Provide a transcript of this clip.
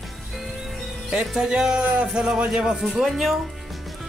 Esta ya se la va a llevar su dueño.